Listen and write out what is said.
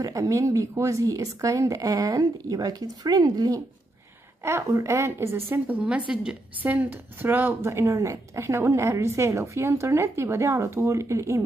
أمين because he is kind and، يبقى أكيد friendly. A or an is a simple message sent through the internet. إحنا قلنا الرسالة وفي انترنت يبقى دي على طول الإيميل.